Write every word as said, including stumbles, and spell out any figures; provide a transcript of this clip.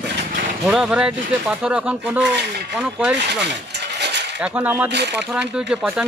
ঘোড়া ভ্যারাইটিসে পাথর এখন কোনো কোনো কোয়ারি ছিল না। এখন আমাদেরকে পাথর আনতে হয়েছে পাঁচা।